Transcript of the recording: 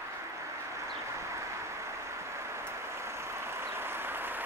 (no speech)